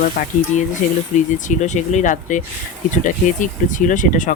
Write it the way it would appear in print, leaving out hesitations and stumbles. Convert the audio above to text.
পাঠিয়ে দিয়েছে, সেগুলো ফ্রিজে ছিল, সেগুলোই রাত্রে কিছুটা খেয়েছি, একটু ছিল সেটা।